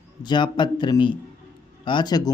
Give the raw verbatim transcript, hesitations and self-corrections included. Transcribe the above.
జాపత్రిమి. రాచ.